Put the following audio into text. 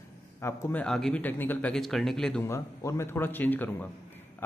आपको मैं आगे भी टेक्निकल पैकेज करने के लिए दूंगा और मैं थोड़ा चेंज करूंगा।